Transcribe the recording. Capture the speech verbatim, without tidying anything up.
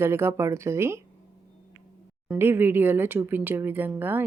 ముద్దలుగా పడుతుంది అండి. వీడియోలో చూపించే విధంగా.